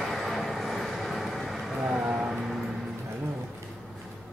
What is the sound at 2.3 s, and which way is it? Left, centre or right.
Music, centre.